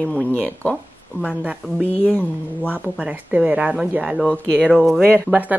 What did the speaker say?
Mi muñeco manda bien guapo para este verano, ya lo quiero ver. Va a estar